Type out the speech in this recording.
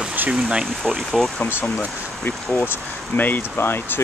Of June 1944 comes from the report made by two